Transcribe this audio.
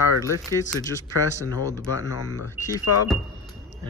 Powered liftgate, so just press and hold the button on the key fob.